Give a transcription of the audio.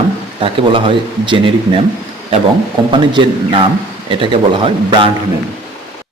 তাকে বলা হয় জেনেরিক নেম এবং কোম্পানির যে নাম এটাকে বলা হয় ব্র্যান্ড নেম।